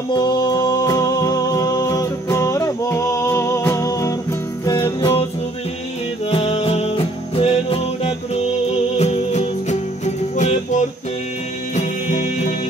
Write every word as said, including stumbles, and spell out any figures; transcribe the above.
Amor, por amor, que dio su vida en una cruz, y fue por ti.